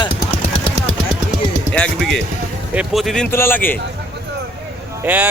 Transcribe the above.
এক বিঘে। এ প্রতিদিন তোলা লাগে? এক।